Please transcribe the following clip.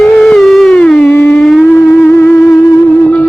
(no speech)